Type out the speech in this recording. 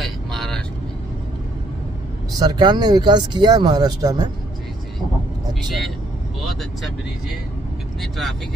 है महाराष्ट्र में। सरकार ने विकास किया है महाराष्ट्र में। जी जी। अच्छा। ये बहुत अच्छा ब्रिज है, कितनी ट्रैफिक।